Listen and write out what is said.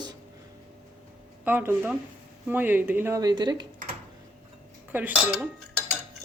Ardından mayayı da ilave ederek karıştıralım.